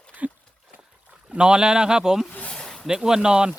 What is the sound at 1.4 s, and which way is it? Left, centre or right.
Speech, centre.